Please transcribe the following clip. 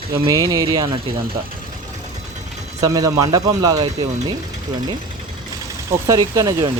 ఇక main area అన్నట్టు ఇదంతా. సో మీద మండపం లాగా అయితే ఉంది చూడండి. ఒకసారి ఇక్కడనే చూడండి.